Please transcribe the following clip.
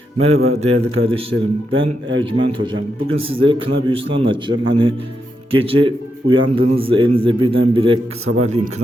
Merhaba değerli kardeşlerim, ben Ercüment Hocam. Bugün sizlere kına büyüsünü anlatacağım. Hani gece uyandığınızda elinizde birdenbire sabahleyin kına